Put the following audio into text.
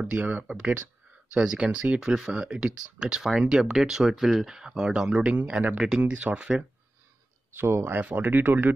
The updates. So as you can see, it will it's find the update, so it will downloading and updating the software. So I have already told you.